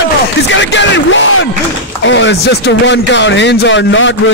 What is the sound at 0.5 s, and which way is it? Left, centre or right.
Music, left.